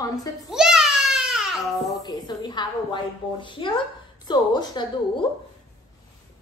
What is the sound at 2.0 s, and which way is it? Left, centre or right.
A woman's voice, centre.